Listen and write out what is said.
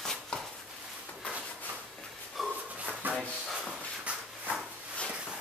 Nice.